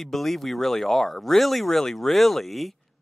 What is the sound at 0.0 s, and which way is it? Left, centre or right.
Speech, centre.